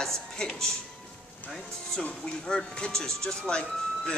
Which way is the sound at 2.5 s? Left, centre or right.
Centre.